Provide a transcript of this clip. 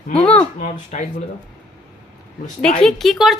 Momo. Style বলে দাও। দেখি কি করছো।